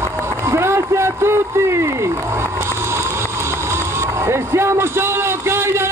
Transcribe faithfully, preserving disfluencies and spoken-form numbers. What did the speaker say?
Grazie a tutti! E siamo solo Gaida.